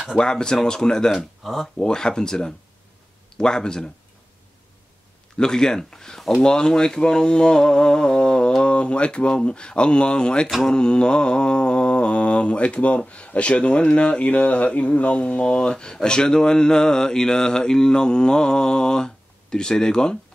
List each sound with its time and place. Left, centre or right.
0.2 s mantra: centre
1.8 s mantra: centre
5.4 s mantra: centre